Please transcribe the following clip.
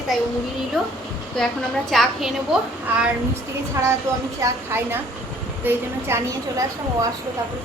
তাই ও মুড়ি নিল। তো এখন আমরা চা খেয়ে নেবো, আর মিষ্টিকে ছাড়া তো আমি চা খাই না, তো এই জন্য চা নিয়ে চলে আসলাম। ও আসলো, তারপরে।